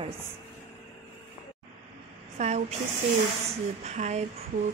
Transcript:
5 pieces pipe.